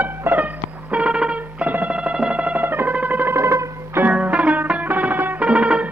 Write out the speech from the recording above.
(no speech)